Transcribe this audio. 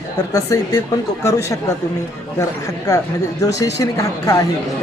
तर तसं इथे पण करू शकता तुम्ही. तर हक्क म्हणजे जो शैक्षणिक हक्क आहे.